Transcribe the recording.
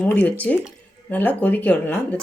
மூடி வச்சு நல்லா கொதிக்க விடலாம். இந்த